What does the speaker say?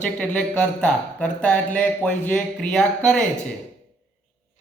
એટલે કર્તા. કર્તા એટલે કોઈ જે ક્રિયા કરે છે.